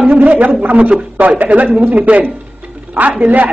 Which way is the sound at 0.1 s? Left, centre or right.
Right.